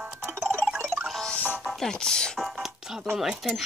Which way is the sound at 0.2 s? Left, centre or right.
Right.